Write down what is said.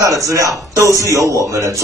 到的资料都是由我们的。